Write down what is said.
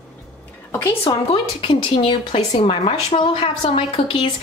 Okay, so I'm going to continue placing my marshmallow halves on my cookies.